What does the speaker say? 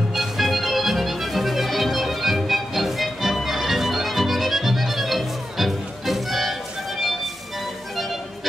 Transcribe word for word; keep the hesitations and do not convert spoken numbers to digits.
(no speech)